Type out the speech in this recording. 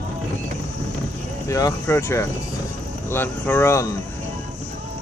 The Ark Project, Lanjaron.